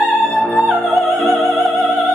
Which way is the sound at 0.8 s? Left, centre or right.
Centre.